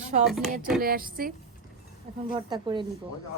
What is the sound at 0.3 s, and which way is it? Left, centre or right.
Speech, centre.